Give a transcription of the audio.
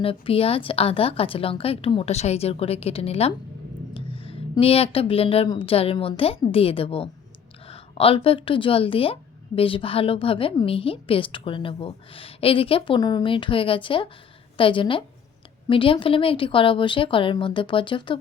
পেঁয়াজ, আদা, কাঁচা লঙ্কা একটু মোটা সাইজের করে কেটে নিলাম। নিয়ে একটা ব্লেন্ডার জারের মধ্যে দিয়ে দেব। অল্প একটু জল দিয়ে বেশ ভালোভাবে মিহি পেস্ট করে নেব। এদিকে 15 মিনিট হয়ে গেছে, তাই জন্যে মিডিয়াম ফ্লেমে একটি কড়া বসে কড়াইয়ের মধ্যে পর্যাপ্ত।